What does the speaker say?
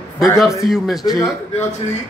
Big ups to you, Miss G. Big up, G.